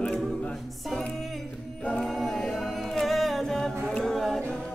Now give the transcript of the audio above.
See, yeah, never.